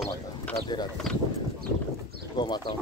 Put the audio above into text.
माता, राधे राधे। गौ माता।